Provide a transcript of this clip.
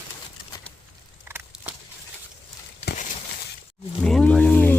แม่นบ่น้องหนึ่ง